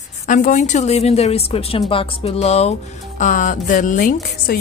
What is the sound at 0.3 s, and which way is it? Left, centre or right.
Speech, left.